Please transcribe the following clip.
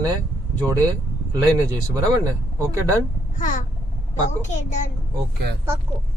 જોડે લઈને જઈશું, બરાબર ને? Okay, done? હા. પાક્કું? Okay, done. Okay. પાક્કું.